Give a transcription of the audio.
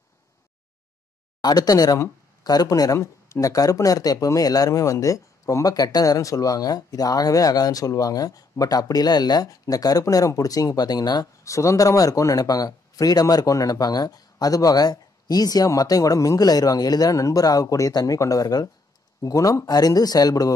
அடுத்த நிறம் கருப்பு நிறம். இந்த கருப்பு நிறத்தை எப்பவுமே எல்லாருமே வந்து ரொம்ப கெட்ட நிறம்னு சொல்லுவாங்க, இது ஆகவே ஆகாதுன்னு சொல்லுவாங்க. பட் அப்படிலாம் இல்லை. இந்த கருப்பு நிறம் பிடிச்சிங்க பார்த்தீங்கன்னா சுதந்திரமாக இருக்கும்னு நினைப்பாங்க, ஃப்ரீடமாக இருக்கும்னு நினைப்பாங்க. அதுபோக ஈஸியாக மற்றவங்க கூட மிங்கிள் ஆயிடுவாங்க, எளிதாக நண்பர் ஆகக்கூடிய தன்மை கொண்டவர்கள், குணம் அறிந்து செயல்படுபவர்கள்.